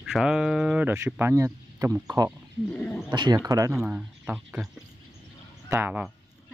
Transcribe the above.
Sợ đó ship bán nha cho một khọ ta sẽ khọ đấy mà tao cơ ta lo.